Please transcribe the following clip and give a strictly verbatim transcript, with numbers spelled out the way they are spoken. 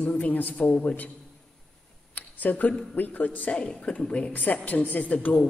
Moving us forward. So could we could say, couldn't we, acceptance is the doorway.